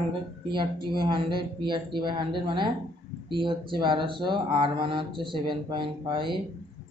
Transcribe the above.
100 PRT by 100, PRT by 100 মানে P হচ্ছে 1200, আর মানে হচ্ছে 7.5।